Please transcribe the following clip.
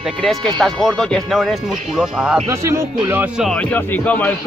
Te crees que estás gordo y no eres musculoso. Ah. No soy musculoso, yo soy como el